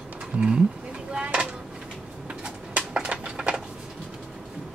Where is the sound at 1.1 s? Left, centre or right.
Right.